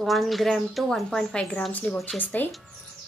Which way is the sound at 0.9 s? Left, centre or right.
Centre.